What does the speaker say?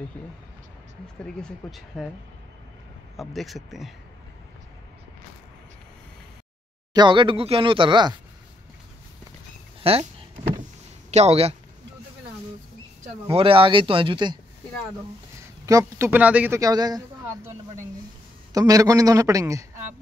देखिए इस तरीके से कुछ है, आप देख सकते हैं। क्या हो गया डुग्गू, क्यों नहीं उतर रहा है? क्या हो गया? जूते पहना दो उसको। चल वो रे आ गई तो है जूते। पहना दो। क्यों तू पहना देगी तो क्या हो जाएगा? मेरे को हाथ धोने पड़ेंगे। तो मेरे को नहीं धोने पड़ेंगे। आप।